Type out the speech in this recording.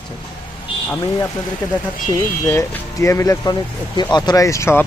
আমি আপনাদেরকে দেখাচ্ছি যে টিএম ইলেকট্রনিক্স একটি অথরাইজ শপ।